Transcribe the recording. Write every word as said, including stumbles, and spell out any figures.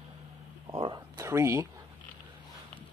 or three.